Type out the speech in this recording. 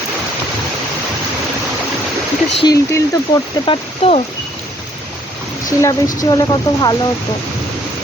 একটু শিল টিল তো পড়তে পারতো, শিলাবৃষ্টি হলে কত ভালো হতো।